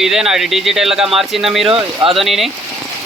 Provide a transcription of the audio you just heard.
ఇదేనా డిజిటల్గా మార్చిందా మీరు ఆదోనిని?